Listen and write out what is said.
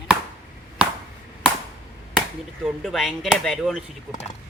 ഇതിന്റെ തൊണ്ട് ഭയങ്കര ബലമാണ് സുജിക്കുട്ട.